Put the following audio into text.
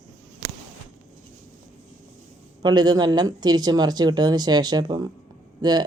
അപ്പോൾ ഇത് നല്ല തിരിച്ച് മറിച്ച് വിട്ടതിന് ശേഷം ഇപ്പം ഇത്.